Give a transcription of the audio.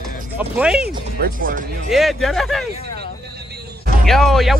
A plane? Bridgeport. You know? Yeah, dead ass. Yo, y'all.